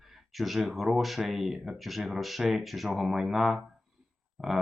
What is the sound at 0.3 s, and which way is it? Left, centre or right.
Speech, centre.